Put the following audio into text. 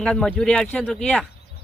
મજૂરી આવશે ને તો ક્યાં?